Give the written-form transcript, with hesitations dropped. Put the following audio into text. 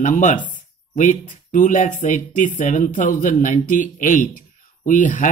Numbers with 2,87,098 we